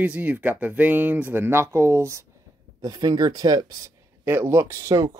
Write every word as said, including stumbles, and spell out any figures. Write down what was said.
You've got the veins, the knuckles, the fingertips. It looks so